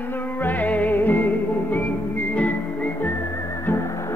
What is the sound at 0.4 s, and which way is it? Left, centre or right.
Music, left.